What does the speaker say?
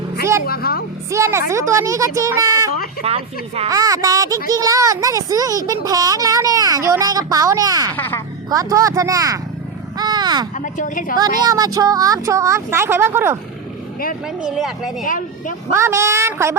เซียน เขา เซียนน่ะซื้อตัวนี้ก็จริงนะ 343 แต่จริง ๆ แล้วน่าจะซื้ออีกเป็นแผงแล้วเนี่ย อยู่ในกระเป๋าเนี่ย ขอโทษเถอะเนี่ย เอามาโชว์แค่สอง ตัวนี้เอามา show off show off ใส่ข่อยเบิ่งก็ดู เดี๋ยวไม่มีเลือกเลยเนี่ยเดี๋ยว บ่แม่นข่อย